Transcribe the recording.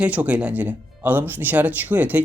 Şey çok eğlenceli. Adamın üstüne işaret çıkıyor ya, tek.